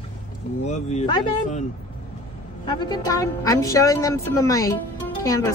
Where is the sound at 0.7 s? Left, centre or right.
Left.